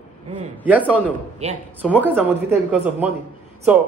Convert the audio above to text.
Yes or no? Yeah. Some workers are motivated because of money. So